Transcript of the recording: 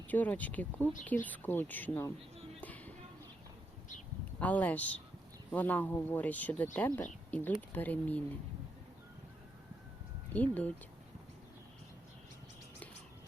П'ятірочки кубків, скучно. Але ж вона говорить, що до тебе йдуть переміни. Ідуть.